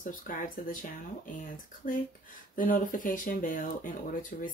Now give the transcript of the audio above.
Subscribe to the channel and click the notification bell in order to receive.